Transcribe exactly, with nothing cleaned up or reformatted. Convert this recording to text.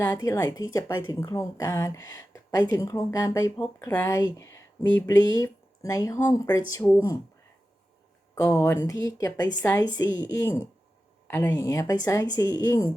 ลาที่ไหนที่จะไปถึงโครงการ ไปถึงโครงการไปพบใคร มี brief ในห้องประชุม ก่อนที่จะไป sightseeing อะไรอย่างเงี้ยไป sightseeing.